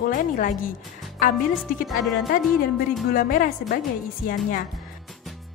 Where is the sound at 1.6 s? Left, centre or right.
Centre.